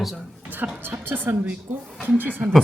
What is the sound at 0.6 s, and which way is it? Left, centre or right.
A woman's voice, right.